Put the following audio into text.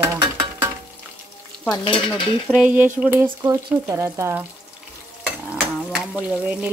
పన్నీర్ను deep fry చేసి కూడా వేసుకోవచ్చు. తర్వాత మామూలుగా వేడి.